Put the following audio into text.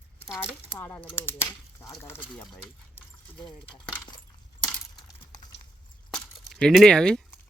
తాడు తాడాలనే ఉంది కదా. తాడు తర్వాత తీ అబ్బాయి. ఇద్దరు పెడతా. ఎండినాయి అవి.